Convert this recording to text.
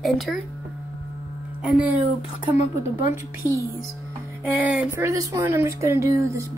Enter. And then it'll come up with a bunch of P's. And for this one, I'm just going to do this.